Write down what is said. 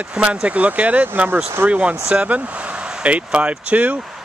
Come on and take a look at it. Number's 317-852.